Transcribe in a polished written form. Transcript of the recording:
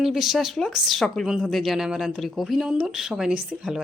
বিশ্বাস ব্লগস সকল বন্ধুদের জানাই আমার আন্তরিক অভিনন্দন। সবাই নিশ্চয়ই ভালো।